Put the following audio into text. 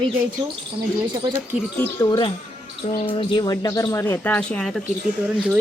આવી ગઈ છું. તમે જોઈ શકો છો કીર્તિ તોરણ. તો જે વડનગરમાં રહેતા હશે એણે તો કીર્તિ તોરણ જોઈ.